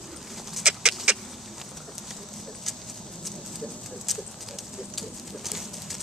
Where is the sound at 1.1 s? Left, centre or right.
Centre.